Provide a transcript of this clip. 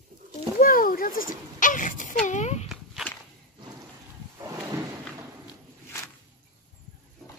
Wow, dat is echt ver.